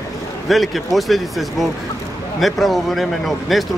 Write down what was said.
Velike posljedice zbog nepravovremenog,